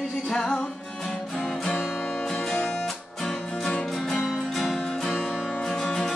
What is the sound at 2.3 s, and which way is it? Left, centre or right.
Music, centre.